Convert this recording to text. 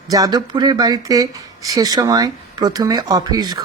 যাদবপুরের বাড়িতে সে সময় প্রথমে অফিস।